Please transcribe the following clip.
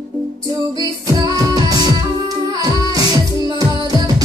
To be fly as a mother.